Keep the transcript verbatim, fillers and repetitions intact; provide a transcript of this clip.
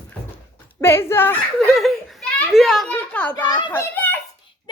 Beyza. Bir hakkı kaldı. Arka-